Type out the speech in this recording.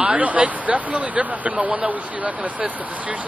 It's definitely different from the one that we see back in the States because it's usually.